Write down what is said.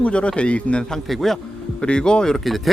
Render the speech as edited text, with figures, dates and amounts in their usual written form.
구조로 되어 있는 상태고요. 그리고 이렇게 이제